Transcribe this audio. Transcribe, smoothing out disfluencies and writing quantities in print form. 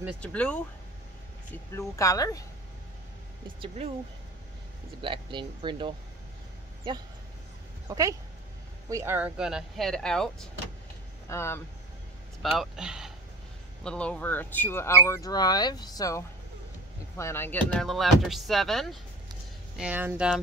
Mr. Blue. See blue collar. Mr. Blue. He's a black brindle. Yeah. Okay. We are gonna head out. It's about a little over a 2-hour drive, so we plan on getting there a little after 7. And